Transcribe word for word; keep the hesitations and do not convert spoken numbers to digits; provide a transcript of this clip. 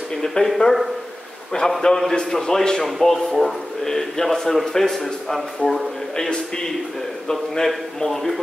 In the paper, we have done this translation both for uh, Java Server Faces and for uh, A S P dot net Model View.